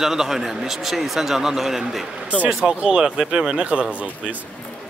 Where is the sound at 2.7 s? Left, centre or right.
Centre.